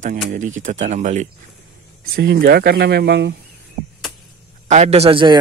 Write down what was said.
Batangnya, jadi kita tanam balik. Sehingga karena memang ada saja.